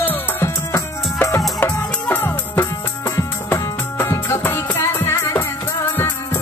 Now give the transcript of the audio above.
Kopi kanan.